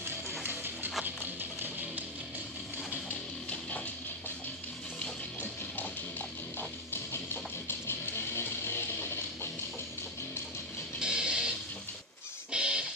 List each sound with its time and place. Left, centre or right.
0.4 s music: right
3.4 s music: left
5.4 s music: left
7.6 s music: left
11.0 s a sound: centre
12.4 s music: right